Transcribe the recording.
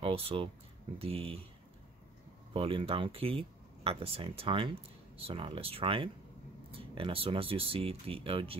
Also the volume down key at the same time. So now let's try it. And as soon as you see the LG